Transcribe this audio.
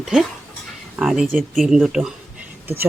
আর এই যে ডিম দুটো। তো।